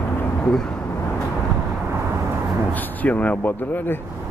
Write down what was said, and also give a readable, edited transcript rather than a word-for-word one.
Такой. Вот, стены ободрали.